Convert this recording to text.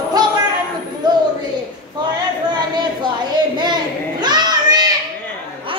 Power and the glory forever and ever. Amen. Glory!